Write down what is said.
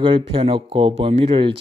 펴놓고 범위를.